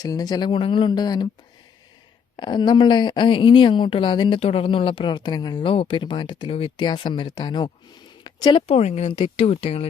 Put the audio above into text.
ചില ഗുണങ്ങളുണ്ട് താനും. നമ്മളെ ഇനി അങ്ങോട്ടുള്ള അതിന്റെ തുടർന്നുള്ള പ്രവർത്തനങ്ങളിലോ പെരുമാറ്റത്തിലോ വ്യത്യാസം വരുത്താനോ ചിലപ്പോഴെങ്കിലും തെറ്റുകുറ്റങ്ങൾ.